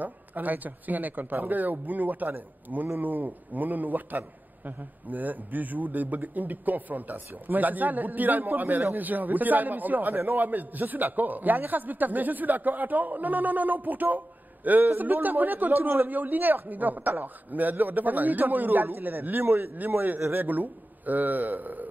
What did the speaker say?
Ayca, fi nga nekkoon, pardon. Xam nga yow, bu ñu waxtaanee, mën nañu waxtaan. Mais Bijou day bëgg indi confrontation. C'est-à-dire bu tiraillement amee rek, bu C'est ça l'émission, tiraillement amee, non, mais je suis d'accord. Yaa ngi xas Big Taf. Mais je suis d'accord, attends, non, non, non, non, non, pourtant. Parce que Big Taf bu nekkoon ci rôle am, yow li ngay wax ni doo ko tala wax. Mais loolu dafa naa lii mooy rôle, lii mooy règle.